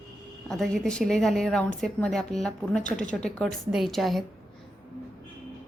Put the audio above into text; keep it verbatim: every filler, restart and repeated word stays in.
आता जिथे शिलाई झाली राऊंड शेपमध्ये आपल्याला पूर्ण छोटे छोटे कट्स द्यायचे आहेत.